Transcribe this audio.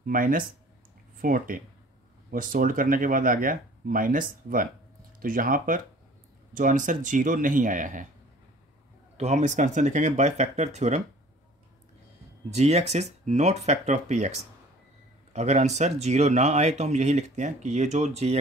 -14 और सोल्व करने के बाद आ गया -1। तो यहाँ पर जो आंसर 0 नहीं आया है, तो हम इसका आंसर लिखेंगे by factor theorem, g x is not factor of p x। अगर आंसर 0 ना आए तो हम यही लिखते हैं कि ये जो जी।